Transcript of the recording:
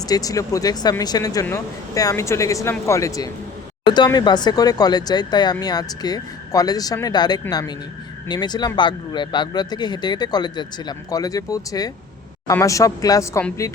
Day ছিল project সাবমিশনের জন্য, তাই আমি চলে গেছিলাম কলেজে। যেহেতু আমি বাসে করে কলেজ যাই, তাই আমি আজকে কলেজের সামনে ডাইরেক্ট নামিনি, নেমেছিলাম বাগডোগরায়। বাগডোগরা থেকে হেঁটে হেঁটে কলেজ যাচ্ছিলাম। কলেজে পৌঁছে আমার সব ক্লাস কমপ্লিট।